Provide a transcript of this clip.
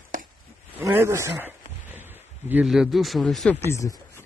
Это все. Гель для душа, бля, все пиздит.